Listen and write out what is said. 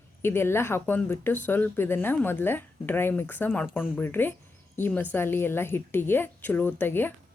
ಇದೆಲ್ಲ ಹಾಕೊಂಡ್ಬಿಟ್ಟು ಸ್ವಲ್ಪ ಇದನ್ನು ಮೊದಲು ಡ್ರೈ ಮಿಕ್ಸ ಮಾಡ್ಕೊಂಡು ಬಿಡ್ರಿ. ಈ ಮಸಾಲೆ ಎಲ್ಲ ಹಿಟ್ಟಿಗೆ ಚಲೋತ್ತಾಗೆ.